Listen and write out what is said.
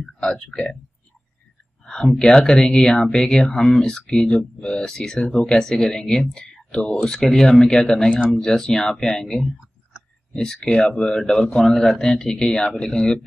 आ चुका है। हम क्या करेंगे यहाँ पे कि हम इसकी जो CSS वो कैसे करेंगे, तो उसके लिए हमें क्या करना है कि हम जस्ट यहाँ पे आएंगे, इसके आप डबल कॉर्नर लगाते हैं, ठीक है। यहाँ पे लिखेंगे।